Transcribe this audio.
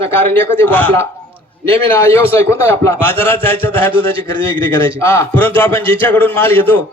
कारण एकच आहे बुवा आपला नेहमी ना व्यवसाय कोणता आहे आपला? बाजारात जायचं, दह्या दुधाची खरेदी विक्री करायची. हा. परंतु आपण जिच्याकडून माल घेतो.